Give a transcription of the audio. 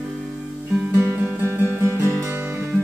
(no speech)